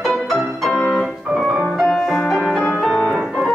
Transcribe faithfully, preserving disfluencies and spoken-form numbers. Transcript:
(no speech)